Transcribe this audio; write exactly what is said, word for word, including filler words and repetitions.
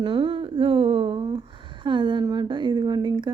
So అదనమాట. ఇదిగోండి ఇంకా.